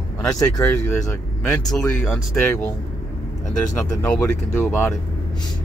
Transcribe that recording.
When I say crazy, there's like mentally unstable, and there's nothing nobody can do about it.